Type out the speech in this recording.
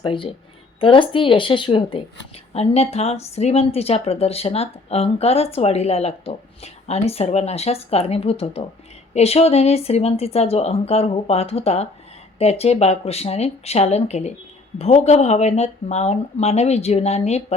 पाहिजे, तरच ती यशस्वी होते. अन्यथा श्रीमंतीच्या प्रदर्शनात अहंकारच वाढीला लागतो आणि सर्वनाशास कारणीभूत होतो. यशोदेने श्रीमंतीचा जो अहंकार होऊ पाहत होता, त्याचे बाळकृष्णाने क्षालन केले. भोगभावनेत मानवी जीवनाने.